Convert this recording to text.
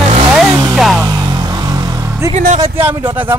এই পিকা। যি কি নহওক, এতিয়া আমি দুটা যাম।